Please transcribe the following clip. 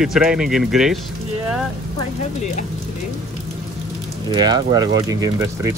It's raining in Greece. Yeah, quite heavily actually. Yeah, we are walking in the streets.